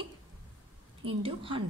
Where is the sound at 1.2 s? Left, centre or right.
Centre.